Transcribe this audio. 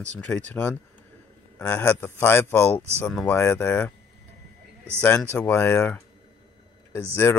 Concentrating on, and I had the 5 volts on the wire there. The center wire is 0.